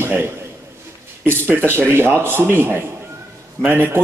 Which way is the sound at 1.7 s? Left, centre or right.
Right.